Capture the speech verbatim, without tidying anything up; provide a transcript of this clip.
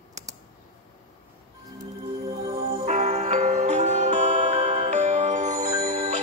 (no speech)